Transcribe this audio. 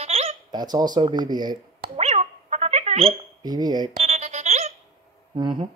That's also BB-8. Yep, BB-8. Mm-hmm.